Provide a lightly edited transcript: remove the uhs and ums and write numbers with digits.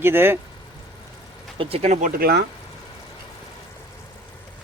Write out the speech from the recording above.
இது இப்போ சிக்கனை போட்டுக்கலாம்.